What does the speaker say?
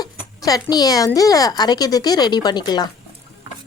சட்னியை வந்து அரைக்கிறதுக்கு ரெடி பண்ணிக்கலாம்.